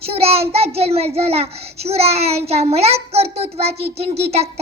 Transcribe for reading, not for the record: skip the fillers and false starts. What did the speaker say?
शिवरायांचा जन्म झाला. शिवरायांच्या मनात कर्तृत्वाची ठिणगी टाकता.